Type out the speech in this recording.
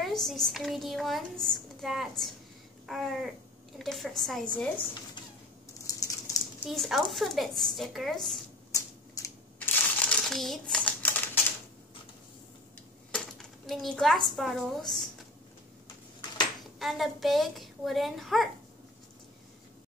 These 3D ones that are in different sizes. These alphabet stickers, beads, mini glass bottles, and a big wooden heart.